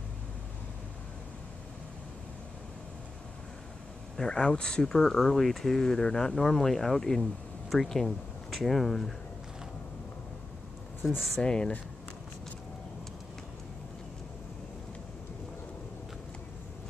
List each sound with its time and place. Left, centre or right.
4.2 s speech: centre
11.1 s speech: centre
11.4 s speech: centre